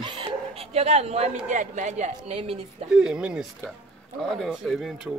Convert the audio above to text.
Kyokka Mwami Gerald Mayanja naye minisita. Minisita. Ate ebintu.